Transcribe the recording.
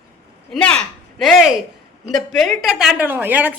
என்ன டேய், இந்த பெல்ட்டை தாண்டணும் எனக்கு.